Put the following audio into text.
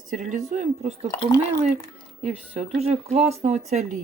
Стерилізуємо, просто помили і все. Дуже класно оця лія.